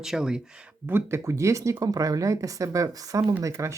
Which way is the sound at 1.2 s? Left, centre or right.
Right.